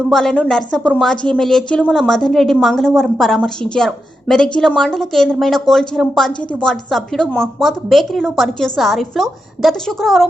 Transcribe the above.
కుటుంబాలను నర్సాపూర్ మాజీ ఎమ్మెల్యే చిలుముల మదన్ రెడ్డి మంగళవారం పరామర్శించారు. మెదక్ జిల్లా మండల కేంద్రమైన కొల్చారం పంచాయతీ వార్డు సభ్యుడు మహ్మద్, బేకరీలో పనిచేసే ఆరిఫ్లో గత శుక్రవారం